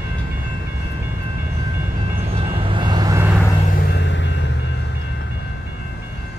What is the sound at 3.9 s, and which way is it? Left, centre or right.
Vehicle, left.